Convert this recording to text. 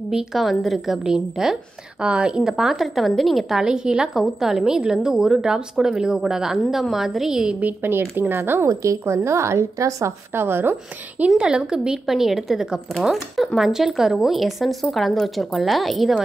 பீக்காக வந்திருக்கு அப்படின்ட்டு. இந்த பாத்திரத்தை வந்து நீங்கள் தலைகீழாக கவுத்தாலுமே இதுலேருந்து ஒரு ட்ராப்ஸ் கூட விழுகக்கூடாது. அந்த மாதிரி பீட் பண்ணி எடுத்திங்கன்னா தான் உங்கள் கேக் வந்து அல்ட்ரா சாஃப்டாக வரும். இந்த அளவுக்கு பீட் பண்ணி எடுத்ததுக்கப்புறம் மஞ்சள் கருவும் எசன்ஸும் கலந்து வச்சுருக்கோம்ல, இதை.